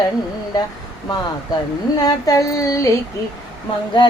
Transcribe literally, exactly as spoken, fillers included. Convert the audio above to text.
మా కన్న తల్లికి మంగళ.